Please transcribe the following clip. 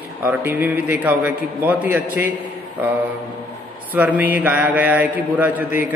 और टीवी में भी देखा होगा कि बहुत ही अच्छे स्वर में ये गाया गया है कि बुरा जो देख।